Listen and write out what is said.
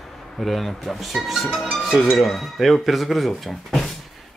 Реально прям все, все, все зеленое. Я его перезагрузил, Тём.